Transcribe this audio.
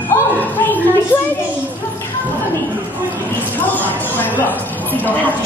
Oh, brave knights and dames, you have come for me. These troll bites grow rocks, so you'll have to.